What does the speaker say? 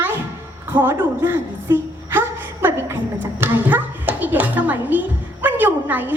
ขอดูหน้าหน่อยสิฮะมันเป็นใครมาจากไหนฮะไอเด็กสมัยนี้มันอยู่ไหน